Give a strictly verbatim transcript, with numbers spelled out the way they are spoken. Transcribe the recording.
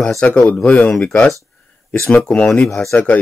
भाषा का उद्भव एवं विकास, इसमें कुमाऊनी भाषा का।